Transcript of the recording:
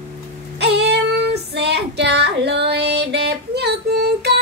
Em sẽ trả lời đẹp nhất.